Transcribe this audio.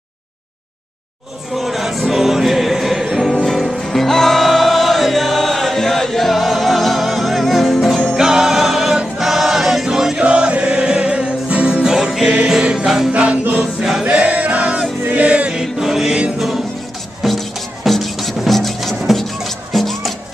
Corazones. Ay, ay, ay, ay. Canta y no llores, porque cantando se alegra, cielito lindo.